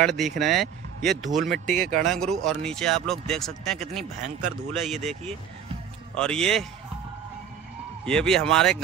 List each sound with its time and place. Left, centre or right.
0.0 s speech: centre
1.7 s speech: right
2.0 s speech: centre
6.1 s speech: centre
8.0 s speech: centre